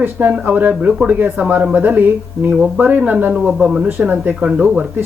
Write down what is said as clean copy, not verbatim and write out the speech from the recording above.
ಕೃಷ್ಣನ್ ಅವರ ಬೀಳ್ಕೊಡುಗೆ ಸಮಾರಂಭದಲ್ಲಿ ನೀವೊಬ್ಬರೇ ನನ್ನನ್ನು ಒಬ್ಬ ಮನುಷ್ಯನಂತೆ ಕಂಡು.